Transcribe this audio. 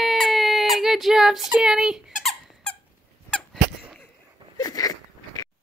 Good job, Stanny.